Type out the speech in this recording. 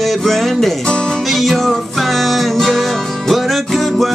Brandy, you're a fine girl. What a good